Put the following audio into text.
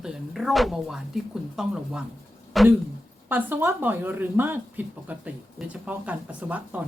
ตือนโรคเบาหวานที่คุณต้องระวัง 1. ปัสสาวะบ่อยหรือมากผิดปกติ โดยเฉพาะการปัสสาวะตอน